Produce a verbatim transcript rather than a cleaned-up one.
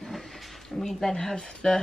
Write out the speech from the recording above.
And we then have the